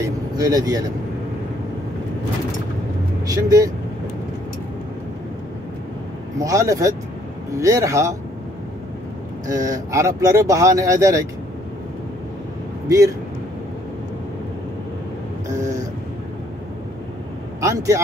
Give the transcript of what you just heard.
Öyle diyelim. Şimdi muhalefet verha Arapları bahane ederek bir anti.